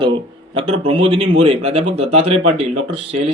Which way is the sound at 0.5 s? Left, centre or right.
Right.